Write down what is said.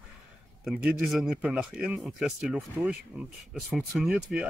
Dann geht dieser Nippel nach innen und lässt die Luft durch und es funktioniert wie